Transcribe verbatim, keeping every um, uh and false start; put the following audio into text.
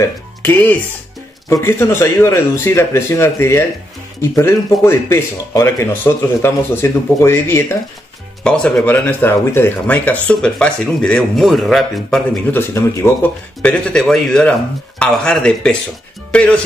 ¿Qué es? Porque esto nos ayuda a reducir la presión arterial y perder un poco de peso. Ahora que nosotros estamos haciendo un poco de dieta, vamos a preparar nuestra agüita de Jamaica súper fácil, un video muy rápido, un par de minutos si no me equivoco, pero esto te va a ayudar a, a bajar de peso. Pero si